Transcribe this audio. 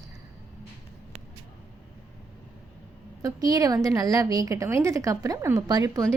So கீரை வந்து நல்லா வேகட்டும். வெந்ததுக்கப்புறம் நம்ம பருப்பு வந்து